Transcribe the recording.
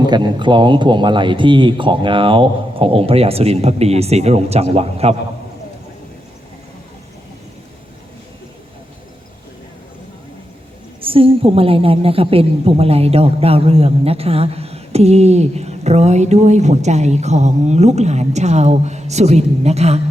กันคล้องพวงมาลัยที่ของง้าวขององค์พระยาสุรินทร์ภักดีศรีณรงค์จางวางครับ ซึ่งพวงมาลัยนั้นนะคะเป็นพวงมาลัยดอกดาวเรืองนะคะ ที่ร้อยด้วยหัวใจของลูกหลานชาวสุรินทร์นะคะ